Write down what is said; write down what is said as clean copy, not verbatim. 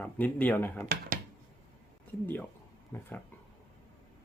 นิดเดียวนะครับ นิดเดียวนะครับ